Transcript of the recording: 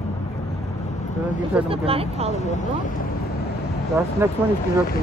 Pero hindi This is the Planet Hollywood, no? Tapos next one is New York.